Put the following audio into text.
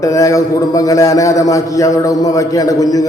ഒട്ടനേകം കുടുംബങ്ങളെ അനാഥമാക്കി അവരുടെ ഉമ്മ വയ്ക്കേണ്ട കുഞ്ഞുങ്ങൾ.